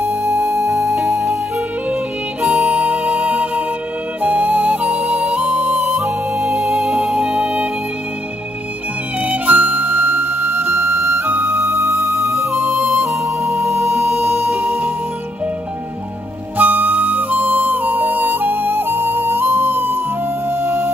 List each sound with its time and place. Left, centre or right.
0.0 s music: centre
0.5 s music: right
0.7 s music: centre
2.5 s music: centre
5.9 s music: right
6.3 s music: centre
9.2 s music: right
11.2 s music: right
11.5 s music: right
12.5 s music: centre
13.1 s music: right
16.5 s flute: right
20.4 s music: right